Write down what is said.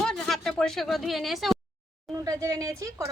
হাতটা পরিষ্কার করে ধুয়ে নিয়েছে, উনুনটা জেলে নিয়েছি।